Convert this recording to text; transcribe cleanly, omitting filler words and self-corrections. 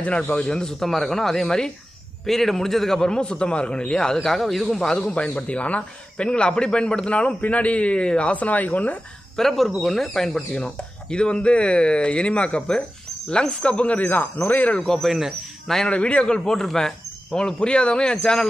நாள் பகுதி வந்து சுத்தமாக இருக்கணும். அதே மாதிரி பீரியடு முடிஞ்சதுக்கப்புறமும் சுத்தமாக இருக்கணும் இல்லையா? அதுக்காக இதுக்கும் அதுக்கும் பயன்படுத்திக்கலாம். ஆனால் பெண்கள் அப்படி பயன்படுத்தினாலும் பின்னாடி ஆசனவாய்க்கு ஒன்று, பிறப்புறுப்புக்கு ஒன்று பயன்படுத்திக்கணும். இது வந்து enema cup. Lungs கப்புங்கிறது தான் நுரையீரல் கோப்பைன்னு நான் என்னோடய வீடியோக்கள் போட்டிருப்பேன். உங்களுக்கு புரியாதவங்க என் சேனல்.